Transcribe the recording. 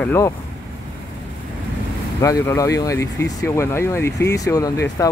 Reloj. Radio Reloj, había un edificio, bueno, hay un edificio donde está.